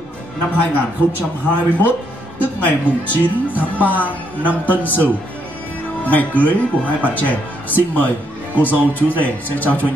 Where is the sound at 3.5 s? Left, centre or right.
Left.